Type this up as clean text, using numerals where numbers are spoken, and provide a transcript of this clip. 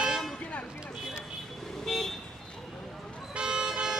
रुकिए ना, रुकिए ना, रुकिए ना।